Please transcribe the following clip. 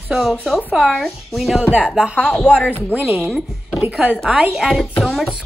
So far, we know that the hot water's winning because I added so much.